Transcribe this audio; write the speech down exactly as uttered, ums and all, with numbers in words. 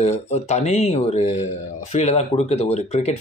தனி ஒரு ஃபீலை தான் கொடுக்குது ஒரு கிரிக்கெட்.